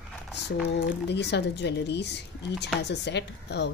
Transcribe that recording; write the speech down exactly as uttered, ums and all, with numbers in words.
So these are the jewelries. Each has a set. Uh,